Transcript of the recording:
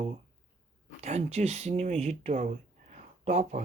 त्यांचे सिनेमे हिट व्हावे, टॉप व्हावे.